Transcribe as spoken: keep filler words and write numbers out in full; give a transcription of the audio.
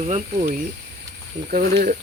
പോയി. നമുക്കങ്ങോട്ട്.